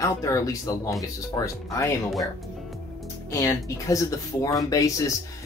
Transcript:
Out there, at least the longest, as far as I am aware. And because of the forum basis,